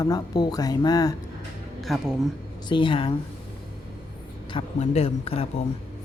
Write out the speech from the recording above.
เนาะ ปู่ก็ให้มาครับผม สี่หางครับ เหมือนเดิมครับผม